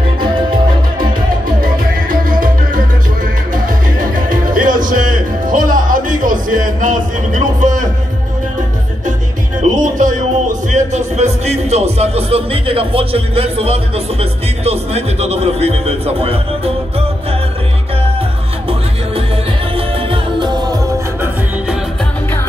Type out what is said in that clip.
Inače, Hola Amigos je naziv grupe. Lutaju svijetom s Beskintos. Ako ste od njega počeli decu vaditi da su Beskintos, neće to dobro fini, deca moja.